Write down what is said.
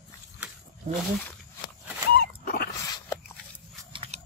Iya sih.